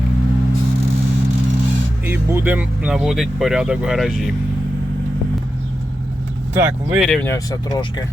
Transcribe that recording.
І будемо наводити порядок в гаражі. Так, вирівнявся трошки.